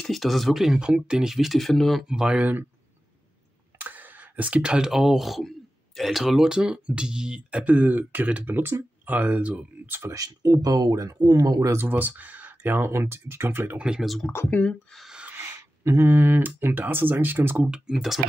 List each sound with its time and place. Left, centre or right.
0.0 s speech: centre
2.0 s speech: centre
3.7 s speech: right
9.8 s speech: right
10.1 s speech: right
11.0 s speech: right
11.6 s speech: right
13.7 s speech: centre
14.7 s speech: centre
15.2 s speech: right
17.6 s speech: centre